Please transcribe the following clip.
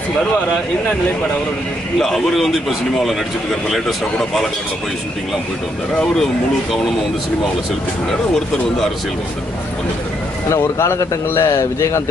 வருவாரா? என்ன நிலைப்பாடு அவரோட? இல்லை, அவர் வந்து இப்போ சினிமாவில் நடிச்சிட்டு இருக்காரு. இப்போ லேட்டஸ்ட்டாக கூட பாலக்காட்டில் போய் ஷூட்டிங்லாம் போயிட்டு வந்தார். அவர் முழு கவனமும் வந்து சினிமாவில் செலுத்திட்டு இருக்காரு. ஒருத்தர் வந்து அரசியல் வந்திருக்காரு. ஏன்னா ஒரு காலகட்டங்களில் விஜயகாந்த்.